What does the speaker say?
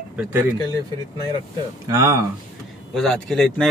बेहतरीन। के लिए फिर इतना ही रखते हैं। हाँ बस आज के लिए इतना ही।